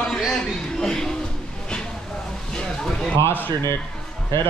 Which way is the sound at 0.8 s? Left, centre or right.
Centre.